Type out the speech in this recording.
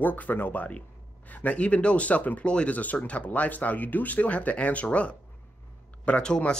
Work for nobody. Now, even though self-employed is a certain type of lifestyle, you do still have to answer up. But I told myself,